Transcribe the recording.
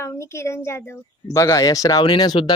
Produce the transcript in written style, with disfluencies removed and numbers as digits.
श्रावणी किरण जाधव. बघा, या श्रावणीने सुद्धा.